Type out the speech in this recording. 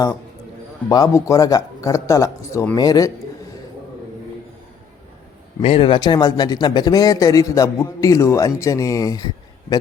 Babu Koraga Kadtala. So ಮೇರು ಮೇರು ರಚನೆ ಮಲ್ತಿನಂಚಿತ್ತಿನ ಬೇತೆ ಬೇತೆ ರೀತಿದ ಬುಟ್ಟಿಲು ಅಂಚನೆ.